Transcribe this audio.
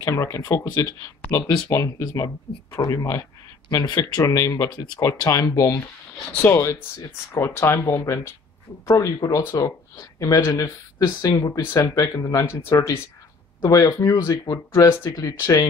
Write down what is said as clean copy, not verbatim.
Camera can focus it. Not this one. This is probably my manufacturer name, but it's called Timebomb. So it's called Timebomb, and probably you could also imagine if this thing would be sent back in the 1930s, the way of music would drastically change.